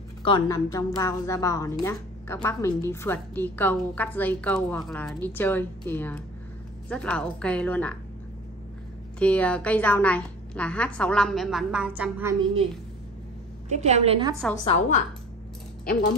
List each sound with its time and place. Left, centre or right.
0.2 s a woman's voice: centre
9.2 s a woman's voice: centre
13.7 s a woman's voice: right
14.5 s a woman's voice: centre